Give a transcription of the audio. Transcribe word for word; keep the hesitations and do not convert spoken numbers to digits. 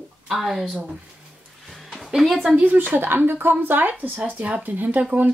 Also, wenn ihr jetzt an diesem Schritt angekommen seid, das heißt, ihr habt den Hintergrund